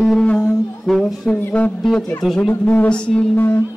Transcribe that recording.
Кофе в обед. Я тоже люблю его сильно.